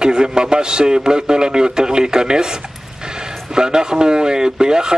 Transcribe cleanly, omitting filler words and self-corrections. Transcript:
כי זה ממש, הם לא ייתנו לנו יותר להיכנס. ואנחנו ביחד.